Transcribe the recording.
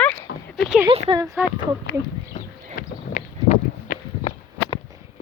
Bir kere sarımsak toplayayım.